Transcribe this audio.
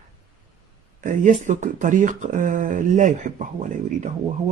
يسلك طريق لا يحبه ولا يريده، وهو.